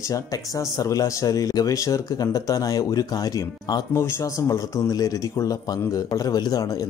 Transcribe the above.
Texas സർവകലാശാലയിലെ ഗവേഷകർക്ക് കണ്ടെത്താനായ ഒരു കാര്യം ആത്മവിശ്വാസം വളർത്തുന്നതിലെ രതിക്കുള്ള പങ്ക് വളരെ വലുതാണ്.